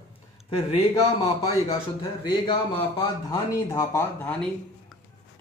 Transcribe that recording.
फिर रे गा मापा, ये गा शुद्ध है, रे गा मापा धानी धापा, धानी।